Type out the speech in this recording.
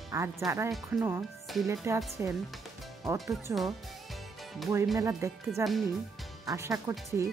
আর যারা এখনও সিলেটে আছেন অথচ বইমেলা দেখতে যাননি, আশা করছি।